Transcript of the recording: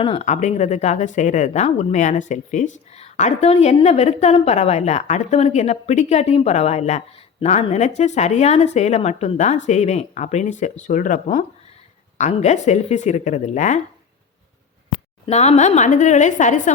அப்படிங்கிறதுக்காக செய்கிறது தான் உண்மையான செல்ஃபிஷ். அடுத்தவன் என்ன வெறுத்தாலும் பரவாயில்ல, அடுத்தவனுக்கு என்ன பிடிக்காட்டியும் பரவாயில்ல, நான் நினச்ச சரியான செயலை மட்டும்தான் செய்வேன் அப்படின்னு சொல்கிறப்போ அங்கே செல்ஃபிஷ் இருக்கிறது இல்லை. நாம் மனிதர்களை சரிசம.